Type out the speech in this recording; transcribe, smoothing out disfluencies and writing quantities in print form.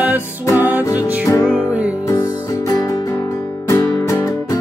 That's what the truth is.